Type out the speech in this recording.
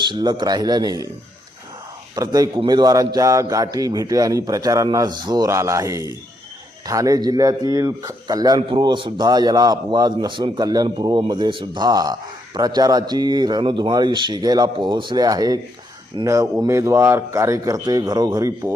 शिल्लक राहिल्याने प्रत्येक उमेदवारांच्या गाठी भेटी आणि प्रचारांना जोर आला आहे. ठाणे जिल्ह्यातील कल्याणपूर्वसुद्धा याला अपवाद नसून कल्याणपूर्वमध्ये सुद्धा प्रचाराची रणधुमाळी शिगेला पोहोचले आहे. उमेदवार, कार्यकर्ते घरोघरी.